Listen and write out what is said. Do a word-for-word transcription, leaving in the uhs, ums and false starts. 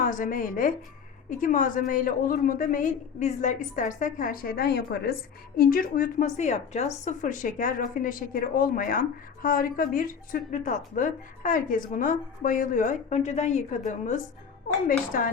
Malzeme ile, iki malzeme ile olur mu demeyin. Bizler istersek her şeyden yaparız. İncir uyutması yapacağız. Sıfır şeker, rafine şekeri olmayan harika bir sütlü tatlı. Herkes buna bayılıyor. Önceden yıkadığımız on beş tane